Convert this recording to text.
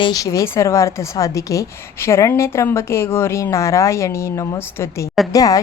शिवे सर्वार्थ साधिके शरण्ये त्र्यंबके गौरी नारायणी नमोस्तुते. सध्या.